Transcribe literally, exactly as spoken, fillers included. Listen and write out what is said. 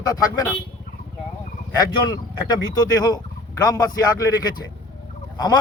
থাকবে না। একজন একটা মৃতদেহ গ্রামবাসী আগলে রেখেছে। আমার।